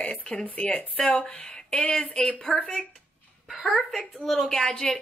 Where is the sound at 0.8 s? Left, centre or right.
Left.